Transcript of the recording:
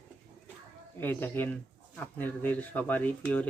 এই দেখেন আপনাদের সবারই প্রিয়।